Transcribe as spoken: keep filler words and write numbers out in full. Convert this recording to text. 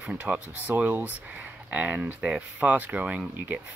Different types of soils, and they're fast growing. You get